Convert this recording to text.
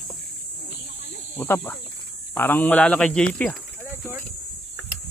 Puta pa. Parang wala lang kay JP ah.